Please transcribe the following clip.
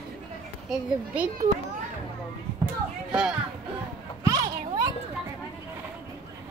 There's a big one. Hey, what?